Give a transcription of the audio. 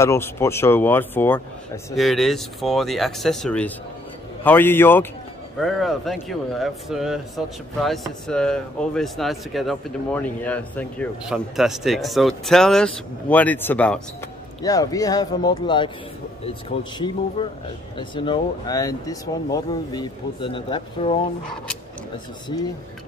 Saddle Sports Show Award for, here it is, for the accessories. How are you, Jörg? Very well, thank you. After such a price, it's always nice to get up in the morning. Yeah, thank you. Fantastic. So tell us what it's about. Yeah, we have a model like, it's called Skimover, as you know, and this one model we put an adapter on, as you see.